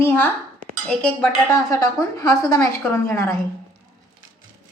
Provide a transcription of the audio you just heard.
मी हा एक एक बटाटा असा टाकून हा सुद्धा मॅश करून घेणार आहे.